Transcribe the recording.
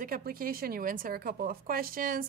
Application, you answer a couple of questions.